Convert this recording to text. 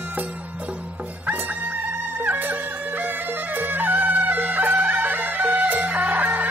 (no speech)